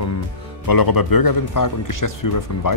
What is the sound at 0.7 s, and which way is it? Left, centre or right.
Speech, left.